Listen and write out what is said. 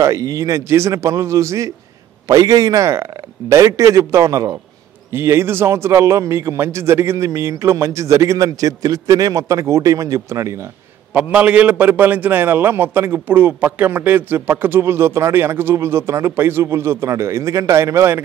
ఈయన చేసిన పనులు చూసి పైగా ఈయన డైరెక్ట్గా చెప్తా ఉన్నారు, ఈ 5 సంవత్సరాల్లో మీకు మంచి జరిగింది, మీ ఇంట్లో మంచి జరిగిందని తెలిస్తేనే మొత్తానికి ఓటేయమని చెప్తున్నాడు ఈయన. 14 ఏళ్ళు పరిపాలించిన ఆయనల్లా మొత్తానికి ఇప్పుడు పక్క ఎమ్మటే పక్క చూపులు చూస్తున్నాడు, వెనక చూపులు చూస్తున్నాడు, పై చూపులు చూస్తున్నాడు. ఎందుకంటే ఆయన మీద ఆయన